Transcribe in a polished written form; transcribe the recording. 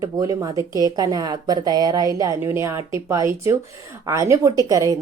പോലും അത് കേൾക്കാൻ അക്ബർ തയ്യാറായില്ല. അനുവിനെ ആട്ടിപ്പായിച്ചു. അനു പൊട്ടിക്കരയുന്നു.